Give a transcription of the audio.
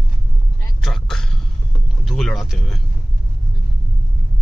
Truck धूल उड़ाते हुए।